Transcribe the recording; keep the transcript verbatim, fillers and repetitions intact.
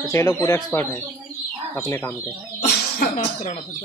अच्छा, ये लोग पूरे एक्सपर्ट हैं अपने काम के। कराना पड़ता।